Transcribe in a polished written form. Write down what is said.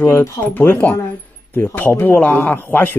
说它不会晃。对，跑步啦，滑雪。